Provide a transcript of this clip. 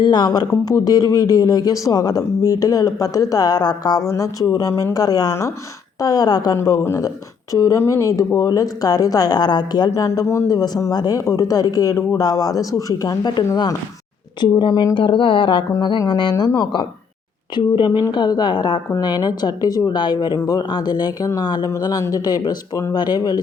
എല്ലാവർക്കും പുതിയൊരു വീഡിയോയിലേക്ക് സ്വാഗതം. വീട്ടിൽ എളുപ്പത്തിൽ തയ്യാറാക്കാവുന്ന ചൂരമീൻ കറിയാണ് തയ്യാറാക്കാൻ പോകുന്നത്. ചൂരമീൻ ഇതുപോലെ കറി തയ്യാറാക്കിയാൽ 2-3 ദിവസം വരെ ഒരു തരി കേടുകൂടാവാതെ സൂക്ഷിക്കാൻ പറ്റുന്നതാണ്. ചൂരമീൻ കറി തയ്യാറാക്കുന്നത് എങ്ങനെയെന്ന് നോക്കാം. ചൂരമീൻ കറി തയ്യാറാക്കുന്നതിന് ചട്ടി ചൂടായി വരുമ്പോൾ അതിലേക്ക് 4 മുതൽ 5 ടേബിൾ സ്പൂൺ വരെ.